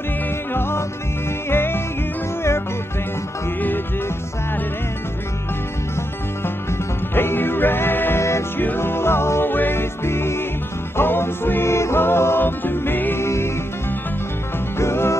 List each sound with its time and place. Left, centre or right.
0.5 s music: left
7.2 s music: left
8.2 s music: left
8.5 s music: left
13.2 s music: left
14.8 s music: left